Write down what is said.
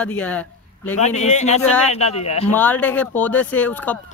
दिया है, लेकिन इसने जो है माल्टे के पौधे से उसका।